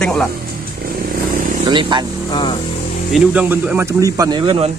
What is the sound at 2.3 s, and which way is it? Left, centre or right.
Speech, centre.